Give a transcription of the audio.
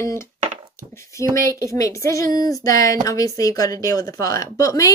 And if you make decisions, then obviously you've got to deal with the fallout. But